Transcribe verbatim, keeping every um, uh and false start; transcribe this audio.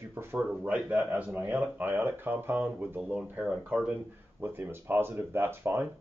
If you prefer to write that as an ionic, ionic compound with the lone pair on carbon, lithium is positive, that's fine.